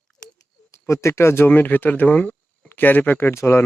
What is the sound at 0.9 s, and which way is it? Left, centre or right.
Speech, left.